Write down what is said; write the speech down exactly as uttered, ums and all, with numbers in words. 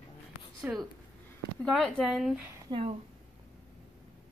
So we got it done. Now.